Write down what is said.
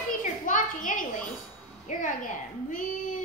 Teacher's watching anyways. You're gonna get a mean.